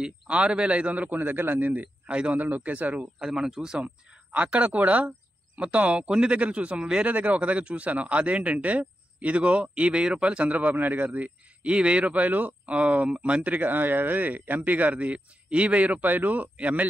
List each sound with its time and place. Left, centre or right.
0.0 s speech: centre
2.3 s speech: right
3.2 s speech: centre
3.8 s speech: right